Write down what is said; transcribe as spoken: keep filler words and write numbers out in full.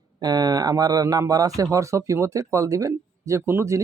আমার নাম্বার আছে হোয়াটসঅ্যাপ, ইমোতে কল দিবেন, যে কোনো জিনিস।